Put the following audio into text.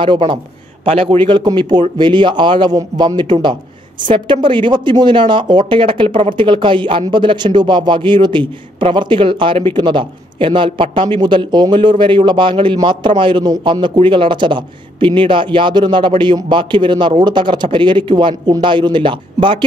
ആരോപണം. പല കുഴികൾക്കും ഇപ്പോൾ വലിയ ആഴവും വന്നിട്ടുണ്ട്. സെപ്റ്റംബർ 23-നാണ് ഓട്ടയടക്കൽ പ്രവർത്തികൾക്കായി 50 ലക്ഷം രൂപ വകയിരുത്തി പ്രവർത്തികൾ ആരംഭിക്കുന്നത്. എന്നാൽ പട്ടാമ്പി മുതൽ ഓങ്ങല്ലൂർ വരെയുള്ള ഭാഗങ്ങളിൽ മാത്രമായിരുന്നു അന്ന് കുഴികൾ അടച്ചത്. പിന്നീട് യാതൊരു നടപടിയും ബാക്കി വരുന്ന റോഡ് തകർച്ച പരിഹരിക്കുവാൻ ഉണ്ടായിരുന്നില്ല. ബാക്കി